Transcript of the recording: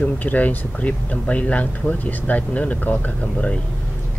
ុំជ្រែងសុគ្រីពដើម្បីឡើងធ្វើជាស្ដេចនៅនគរកាកបុរី។